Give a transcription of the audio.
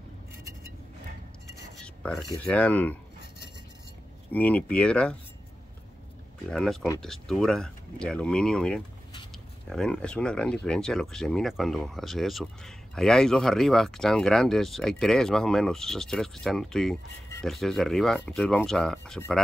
Para que sean mini piedras planas con textura de aluminio, miren. Ya ven, es una gran diferencia lo que se mira cuando hace eso. Allá hay dos arriba que están grandes, hay tres más o menos, esas tres que están, estoy de las tres de arriba. Entonces vamos a separar.